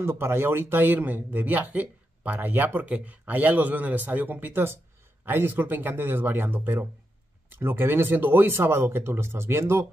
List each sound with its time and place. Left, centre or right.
0.0 s speech: right